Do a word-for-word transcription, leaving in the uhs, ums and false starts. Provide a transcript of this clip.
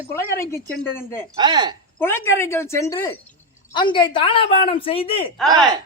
குளக்கரைக்கு சென்றிருந்தேன். குளக்கரைக்கு சென்று அங்கே தானபானம் செய்து.